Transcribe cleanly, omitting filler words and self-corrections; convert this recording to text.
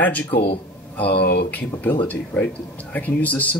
Magical capability, right? I can use this.